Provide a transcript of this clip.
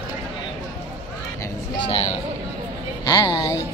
Ang asawa. Hi!